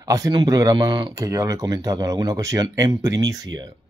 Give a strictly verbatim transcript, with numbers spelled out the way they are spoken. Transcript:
Hacen un programa que ya lo he comentado en alguna ocasión, en primicia.